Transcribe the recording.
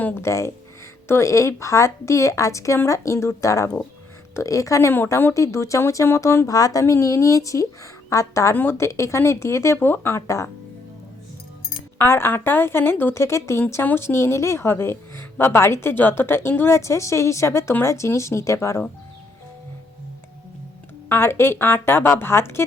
মুখ দেয়। তো এই ভাত দিয়ে আজকে আমরা ইঁদুর তাড়াবো। তো এখানে মোটামুটি 2 চামচের মতন ভাত আমি নিয়ে নিয়েছি, আর তার মধ্যে এখানে দিয়ে দেব আটা। আর আটা এখানে 2 থেকে 3 চামচ নিয়ে নিলেই হবে, বা বাড়িতে যতটা ইঁদুর আছে সেই হিসাবে তোমরা জিনিস নিতে পারো। আর এই আটা বা ভাত খেতে।